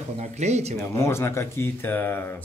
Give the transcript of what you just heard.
Наклеить его, можно какие-то.